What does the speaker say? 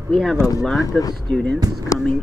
We have a lot of students coming.